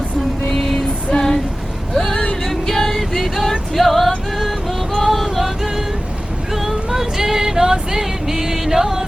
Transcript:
Lazım değilsen. Ölüm geldi dört yanımı bağladı. Kılma cenazemi.